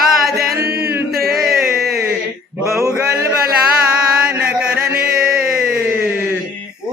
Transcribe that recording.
वाजंत्रे बहुगलबलान करणे.